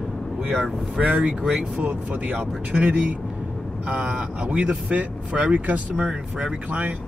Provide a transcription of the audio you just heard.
We are very grateful for the opportunity. Are we the fit for every customer and for every client?